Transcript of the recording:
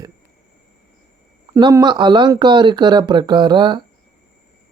ನಮ್ಮ ಅಲಂಕಾರಿಕರ ಪ್ರಕಾರ.